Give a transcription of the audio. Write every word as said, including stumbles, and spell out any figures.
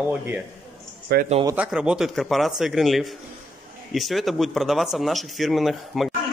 Технологии. Поэтому вот так работает корпорация Greenleaf. И все это будет продаваться в наших фирменных магазинах.